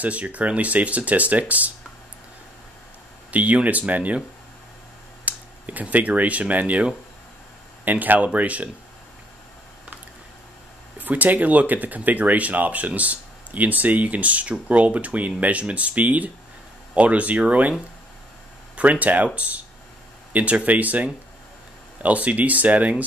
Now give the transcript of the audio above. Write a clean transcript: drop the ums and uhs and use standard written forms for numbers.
Access your currently saved statistics, the units menu, the configuration menu, and calibration. If we take a look at the configuration options, you can see you can scroll between measurement speed, auto zeroing, printouts, interfacing, LCD settings,